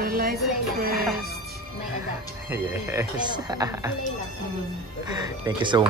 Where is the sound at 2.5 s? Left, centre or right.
Centre.